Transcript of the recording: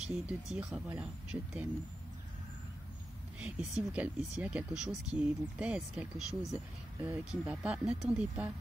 De dire, voilà, je t'aime. Et s'il y a quelque chose qui vous pèse, quelque chose qui ne va pas, n'attendez pas.